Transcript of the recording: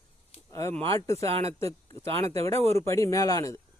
மாட்டு சாணத்தை விட ஒரு படி மேலானது.